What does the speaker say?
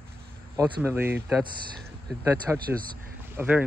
Ultimately, that touches a very